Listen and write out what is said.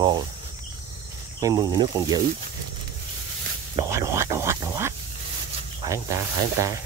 Ngon. Mấy mương thì nước còn dữ. Đỏ đỏ đỏ đỏ. Phải người ta, phải người ta.